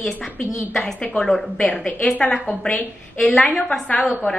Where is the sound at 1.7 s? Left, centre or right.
Left.